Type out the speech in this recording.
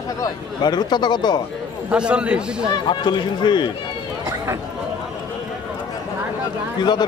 গাড়ির উচ্চতা কত? 48 ইঞ্চি। কি জাতের?